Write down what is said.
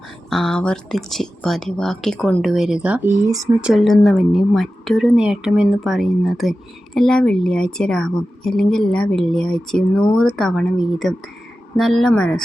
ആവർത്തിച്ച് പതിവാക്കി കൊണ്ടുവരിക. ഈ ഇസ്മ ചൊല്ലുന്നവന് മറ്റൊരു നേട്ടമെന്ന് പറയുന്നത് എല്ലാ വെള്ളിയാഴ്ച രാവും അല്ലെങ്കിൽ എല്ലാ വെള്ളിയാഴ്ചയും 100 തവണ വീതം നല്ല മനസ്സ്.